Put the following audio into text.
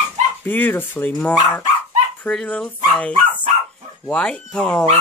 Beautifully marked, pretty little face, white paw.